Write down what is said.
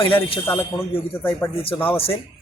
महिला रिक्षा चालक म्हणून योगिताताई पाटीलचं नाव असेल.